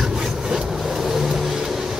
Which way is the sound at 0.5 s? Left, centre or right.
Right.